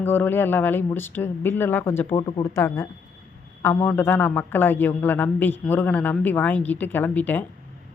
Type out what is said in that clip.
அங்கே ஒரு வழியாக எல்லா வேலையும் முடிச்சுட்டு பில்லெல்லாம் கொஞ்சம் போட்டு கொடுத்தாங்க. அமௌண்ட்டு தான் நான் மக்களாகிய உங்களை நம்பி, முருகனை நம்பி வாங்கிட்டு கிளம்பிட்டேன்.